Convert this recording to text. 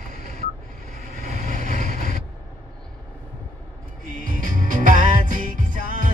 비 빠지기 전.